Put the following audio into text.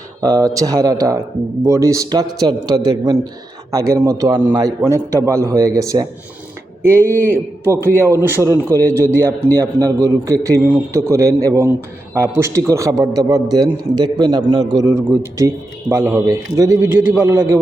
চেহারাটা, বডি স্ট্রাকচারটা দেখবেন আগের মতো আর নাই, অনেকটা ভালো হয়ে গেছে। এই প্রক্রিয়া অনুসরণ করে যদি আপনি আপনার গরুকে কৃমিমুক্ত করেন এবং পুষ্টিকর খাবার দাবার দেন, দেখবেন আপনার গরুর গুদটি ভালো হবে। যদি ভিডিওটি ভালো লাগে।